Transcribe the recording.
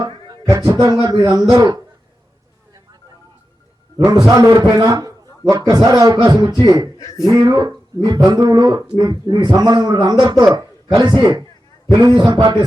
ఖచ్చితంగా మీరందరూ 2 సార్లు ఓడిపోయినా ఒక్కసారి అవకాశం ఇచ్చి మీరు, మీ బంధువులు, మీ సంబంధం అందరితో కలిసి తెలుగుదేశం పార్టీ.